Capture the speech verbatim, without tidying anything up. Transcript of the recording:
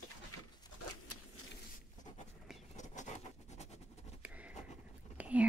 Okay,